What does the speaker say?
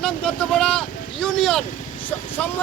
নং দত্তপাড়া ইউনিয়ন।